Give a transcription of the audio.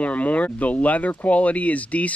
and more. The leather quality is decent.